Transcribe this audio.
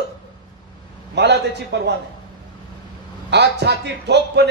मला त्याची पर्वा नाही. आज छाती ठोकपणे.